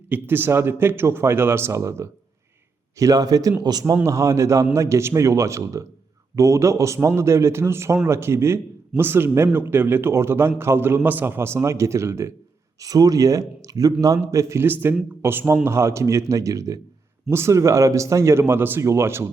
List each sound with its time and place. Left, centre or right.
0.1 s a man's voice: right
3.0 s a man's voice: right
4.0 s a man's voice: right
12.8 s a man's voice: right